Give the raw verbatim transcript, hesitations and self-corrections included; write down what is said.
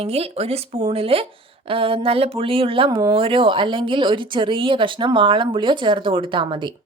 ഒരു സ്പൂണിൽ നല്ല പുളിയുള്ള മോരോ അല്ലെങ്കിൽ ഒരു ചെറിയ കഷ്ണം വാളം പുളിയോ ചേർത്ത് കൊടുത്താൽ മതി.